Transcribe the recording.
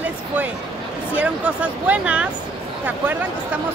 Les fue? Hicieron cosas buenas. ¿Se acuerdan que estamos